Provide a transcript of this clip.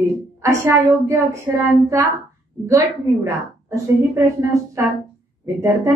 अशा योग्य अक्षरांचा गट निवडा असेही प्रश्न असतात. विद्यार्थ्यांना.